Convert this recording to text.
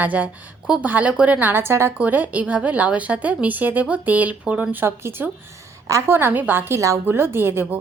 যায়। খুব ভালো করে নাড়াচাড়া করে এইভাবে লাউয়ের সাথে মিশিয়ে দেব তেল ফোড়ন সব কিছু। এখন আমি বাকি লাউগুলো দিয়ে দেব।